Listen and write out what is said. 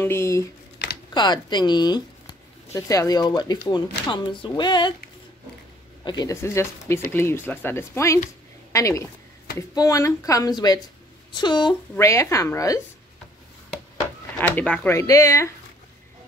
The card thingy to tell you all what the phone comes with. Okay, this is just basically useless at this point. Anyway, the phone comes with two rear cameras at the back right there.